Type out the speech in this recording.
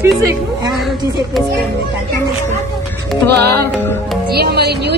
हाँ, रोटी सेक। वाह, ये हमारी न्यू।